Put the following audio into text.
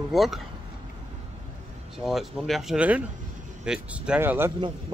Vlog. So it's Monday afternoon. It's day 11 of